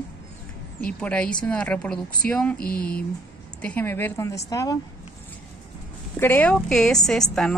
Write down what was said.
Y por ahí hice una reproducción y déjeme ver dónde estaba. Creo que es esta, no.